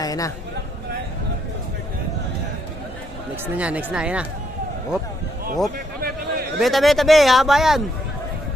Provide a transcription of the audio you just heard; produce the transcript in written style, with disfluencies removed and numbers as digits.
Ayan na. Next na niya, next na, ayan na. Hop, hop. Tabi, tabi, tabi, haba yan.